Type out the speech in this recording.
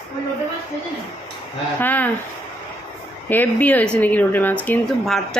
হ্যাঁ, হেভি হয়েছে নাকি লোটে মাছ, কিন্তু ভাতটা।